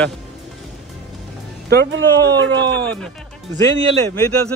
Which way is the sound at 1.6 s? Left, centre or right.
Right.